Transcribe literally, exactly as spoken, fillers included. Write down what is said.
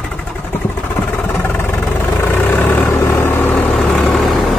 (no speech)